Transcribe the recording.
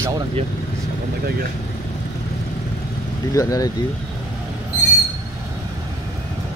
Cháu đằng kia, có mấy cây kia. Đi lượn ra đây tí.